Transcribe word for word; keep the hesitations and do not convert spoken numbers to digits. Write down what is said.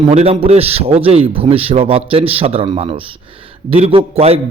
মনিরামপুরে সহজেই ভূমি সেবা পাচ্ছেন সাধারণ মানুষ। দীর্ঘ কয়েক।